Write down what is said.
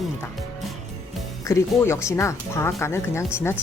그리고 역시나 방앗간을 그냥 지나치.